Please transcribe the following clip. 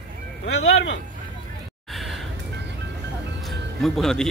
No se duerman. Muy buenos días.